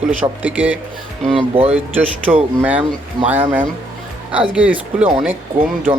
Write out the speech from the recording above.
স্কুলে সবথেকে বয়োজ্যেষ্ঠ ম্যাম মায়া ম্যাম। আজকে স্কুলে অনেক কম।